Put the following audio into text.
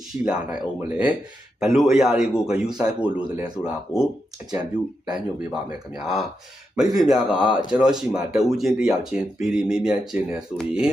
ရှိလာနိုင်အောင်မလဲ၊ဘလို့အရာတွေကိုဂရုစိုက်ဖို့လိုတယ်လဲဆိုတာကိုအကြံပြုလမ်းညွှန်ပေးပါမယ်ခင်ဗျာ။မိတ်ဆွေများကကျွန်တော်ရှိမှာတဦးချင်းတယောက်ချင်းဗေဒင်မေးမြန်းချင်တယ်ဆိုရင်